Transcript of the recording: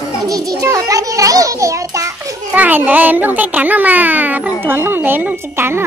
Txhob hais ntawd, Nplooj thiaj kam noj mas, pheej thuam Nplooj ntawd Nplooj tsis kam noj.